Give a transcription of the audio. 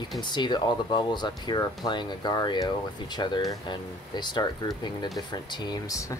You can see that all the bubbles up here are playing Agario with each other, and they start grouping into different teams.